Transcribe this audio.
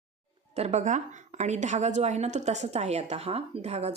तर बघा, आणि धागा जो आहे ना तो तसाच आहे. आता हा धागा.